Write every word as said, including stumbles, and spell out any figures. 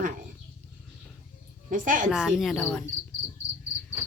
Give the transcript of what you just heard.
ไม่ใช่อัน ร้านยาดอน